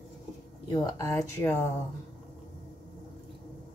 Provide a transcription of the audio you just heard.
You add your